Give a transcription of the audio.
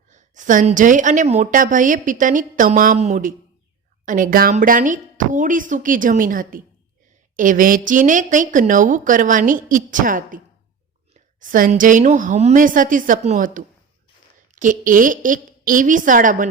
સંજય અને મોટા ભાઈએ પિતાની તમામ મૂડી અને ગામડાની થોડી સૂકી જમીન હતી એ વેચીને કંઈક નવું કરવાની ઈચ્છા હતી. સંજયનું હંમેશાથી સપનું હતું કે એ એક એવી શાળા બનાવે.